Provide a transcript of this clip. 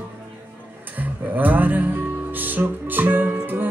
Ara sóc jo.